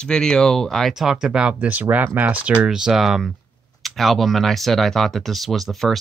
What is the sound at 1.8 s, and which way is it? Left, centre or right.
Speech, right.